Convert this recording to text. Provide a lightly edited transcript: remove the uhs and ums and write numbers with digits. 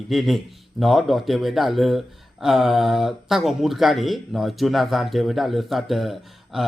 န့ၣ်န့ၣ် ဒီးတဲဝဲဒၣ်လၢ တၢ်ဂီၤမူတခါန့ၣ် Jonathan တဲဝဲဒၣ်လၢသးတ